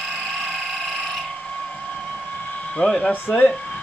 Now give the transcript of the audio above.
Right, that's it.